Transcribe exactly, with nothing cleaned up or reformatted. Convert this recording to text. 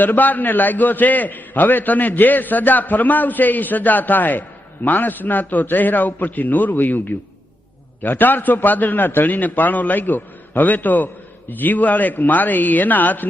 દરબારને લાગ્યો છે, હવે તને જે સજા ફરમાવશે એ સજા થાય. માણસના તો ચહેરા ઉપરથી નૂર વયું ગયું કે અઢારસો પાદરના ધણીને પાણો લાગ્યો, હવે તો જીવાળે મારે એ એના હાથ.